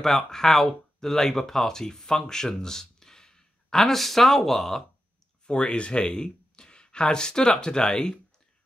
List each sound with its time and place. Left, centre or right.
0.0 s speech: centre
5.5 s speech: left